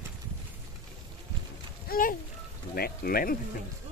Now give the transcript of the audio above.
Nen.